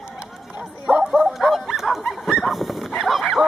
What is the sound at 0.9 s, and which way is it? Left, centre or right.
Bow-wow, centre.